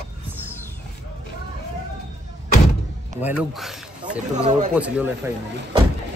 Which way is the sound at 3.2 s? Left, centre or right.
Centre.